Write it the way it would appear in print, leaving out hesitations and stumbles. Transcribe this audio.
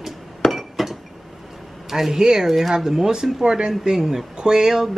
And here we have the most important thing, the quail.